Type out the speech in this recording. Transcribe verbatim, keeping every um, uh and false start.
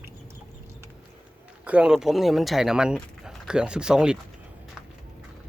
เครื่องรถผมเนี่ยมันใช้น้ำมันเครื่อง สิบสอง ลิตร